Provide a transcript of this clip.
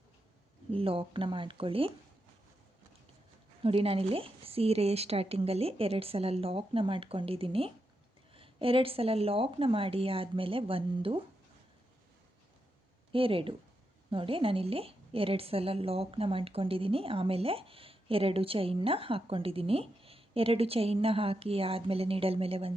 ಲಾಕ್ನ ಮಾಡ್ಕೊಳ್ಳಿ. ನೋಡಿ, ನಾನಿಲ್ಲಿ ಸೀರೆಯ ಸ್ಟಾರ್ಟಿಂಗಲ್ಲಿ ಎರಡು ಸಲ ಲಾಕ್ನ ಮಾಡ್ಕೊಂಡಿದ್ದೀನಿ. ಎರಡು ಸಲ ಲಾಕ್ನ ಮಾಡಿ ಆದಮೇಲೆ 1, 2. ನೋಡಿ, ನಾನಿಲ್ಲಿ ಎರಡು ಸಲ ಲಾಕ್ನ ಮಾಡ್ಕೊಂಡಿದ್ದೀನಿ. ಆಮೇಲೆ ಎರಡು ಚೈನ್ನ ಹಾಕ್ಕೊಂಡಿದ್ದೀನಿ. ಎರಡು ಚೈನ್ನ ಹಾಕಿ ಆದಮೇಲೆ ನೀಡಲ್ ಮೇಲೆ ಒಂದು.